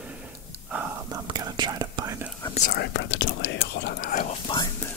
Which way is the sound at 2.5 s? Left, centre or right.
Left.